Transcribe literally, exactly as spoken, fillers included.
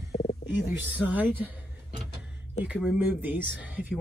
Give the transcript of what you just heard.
Either side. You can remove these if you